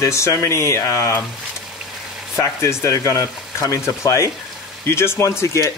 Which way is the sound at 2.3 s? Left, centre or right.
Left.